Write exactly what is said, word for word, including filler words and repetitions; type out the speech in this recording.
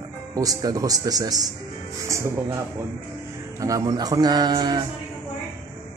Host kag hostesses sa mga hapon. Ang amon ako nga.